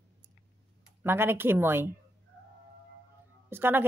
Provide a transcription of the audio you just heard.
Makanya gemoy. Wis kono.